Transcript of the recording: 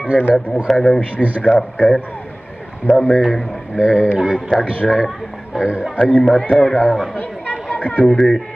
Nadmuchaną ślizgawkę. Mamy także animatora, który